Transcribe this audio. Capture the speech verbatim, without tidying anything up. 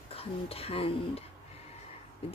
Contend with.